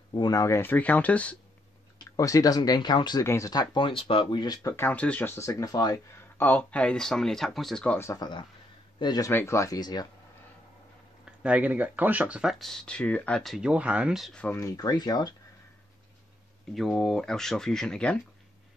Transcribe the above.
Will now gain 3 counters. Obviously it doesn't gain counters, it gains attack points, but we just put counters just to signify, oh, hey, this is how many attack points it's got and stuff like that. It just makes life easier. Now you're going to get Construct's effects to add to your hand from the graveyard your Ultrasoul Fusion again.